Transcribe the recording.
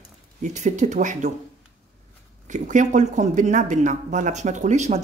يتفتت وحده. وكي نقول لكم بنه بنه، voilà، باش ما تقوليش ما.